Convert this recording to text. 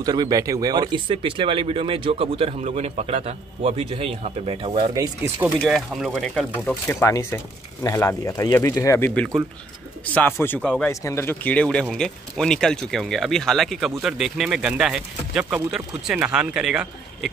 कबूतर भी बैठे हुए हैं। और इससे पिछले वाले वीडियो में जो कबूतर हम लोगों ने पकड़ा था वो अभी जो है यहाँ पे बैठा हुआ है। और गाइस इसको भी जो है हम लोगों ने कल बोटॉक्स के पानी से नहला दिया था। ये अभी जो है अभी बिल्कुल साफ़ हो चुका होगा, इसके अंदर जो कीड़े उड़े होंगे वो निकल चुके होंगे। अभी हालांकि कबूतर देखने में गंदा है, जब कबूतर खुद से नहान करेगा एक